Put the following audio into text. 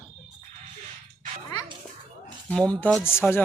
Mumtaz Shahjahan.